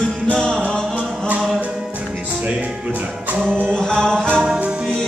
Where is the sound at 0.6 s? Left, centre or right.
Centre.